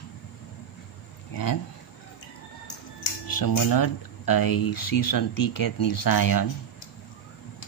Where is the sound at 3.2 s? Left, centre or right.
Left.